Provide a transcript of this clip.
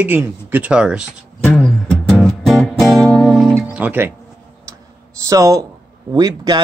Gigging guitarist. Okay, so we've got